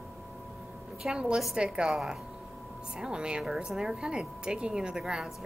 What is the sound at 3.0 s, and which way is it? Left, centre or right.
Speech, centre.